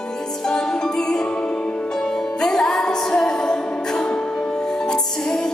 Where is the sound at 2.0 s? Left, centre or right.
Centre.